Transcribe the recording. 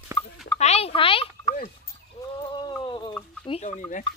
ไป ไป เฮ้ย โอ้ อุ๊ย เจ้านี่ไหม